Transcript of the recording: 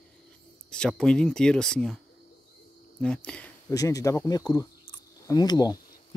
Você já põe ele inteiro assim, ó. Né? Gente, dá pra comer cru. É muito bom.